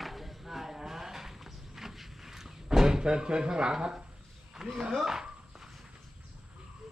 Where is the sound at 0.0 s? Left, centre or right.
Centre.